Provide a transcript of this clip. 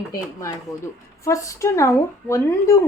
Maintain ಮಾಡ್ಬೋದು. First ನಾವು ಒಂದು.